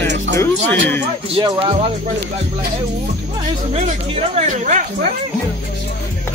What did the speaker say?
Stupid. Yeah, right. I was in front of me, like, hey, what? Instrumental kid, I'm ready to rap, man.